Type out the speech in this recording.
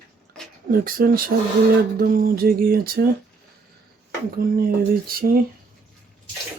দেখছেন শাকগুলো একদম মজে গিয়েছে। এখন নেড়ে দিচ্ছি।